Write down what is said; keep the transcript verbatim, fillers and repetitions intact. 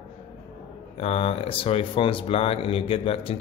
Uh, sorry, phone's black, and you get back to